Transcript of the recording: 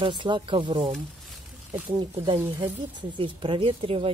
Росла ковром. Это никуда не годится, здесь проветривать.